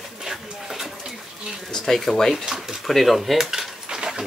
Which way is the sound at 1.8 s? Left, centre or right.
Centre.